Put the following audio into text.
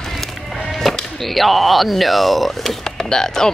Oh no, that's, oh.